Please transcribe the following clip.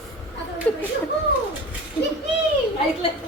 ऐकलं.